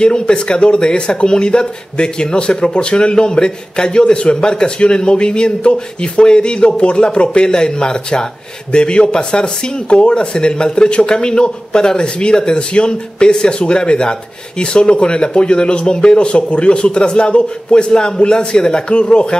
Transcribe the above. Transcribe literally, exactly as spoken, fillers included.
Un pescador de esa comunidad, de quien no se proporcionó el nombre, cayó de su embarcación en movimiento y fue herido por la propela en marcha. Debió pasar cinco horas en el maltrecho camino para recibir atención pese a su gravedad. Y solo con el apoyo de los bomberos ocurrió su traslado, pues la ambulancia de la Cruz Roja